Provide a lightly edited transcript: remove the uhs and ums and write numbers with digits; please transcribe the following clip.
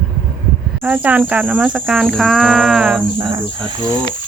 พระอาจารย์กราบนมัสการค่ะ สาธุสาธุ